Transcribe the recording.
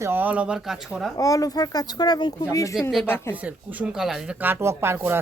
All over কাজ করা। All over কাজ করা এবং খুবই সুন্দর দেখেন। কুসুম কালার, এটা কাট ওয়ার্ক পার করা।